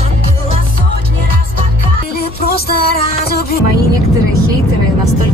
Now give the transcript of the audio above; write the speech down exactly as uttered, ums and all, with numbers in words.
Или просто разлюбил. Мои некоторые хейтеры настолько